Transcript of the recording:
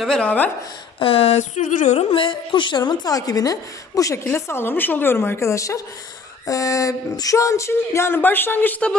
Beraber sürdürüyorum ve kuşlarımın takibini bu şekilde sağlamış oluyorum arkadaşlar. Şu an için yani başlangıçta.